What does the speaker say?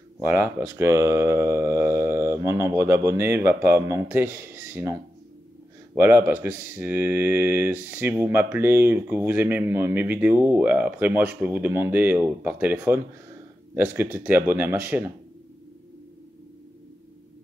Voilà, parce que mon nombre d'abonnés va pas monter sinon. Voilà, parce que si vous m'appelez, que vous aimez mes vidéos, après moi je peux vous demander par téléphone, est-ce que tu t'es abonné à ma chaîne?